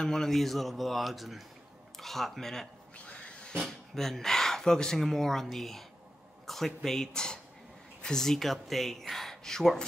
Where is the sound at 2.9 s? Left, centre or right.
Left.